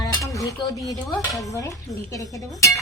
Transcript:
আর এখন ঢেকেও দিয়ে দেবো, একবারে ঢেকে রেখে দেবো।